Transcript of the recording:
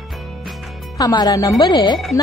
हमारा नंबर है।